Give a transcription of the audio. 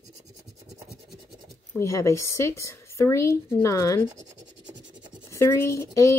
We have a 6, 3, 9, 3, 8.